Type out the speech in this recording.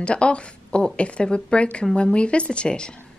Off or if they were broken when we visited.